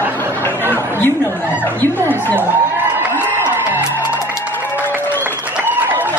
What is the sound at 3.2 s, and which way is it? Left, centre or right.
Music, right.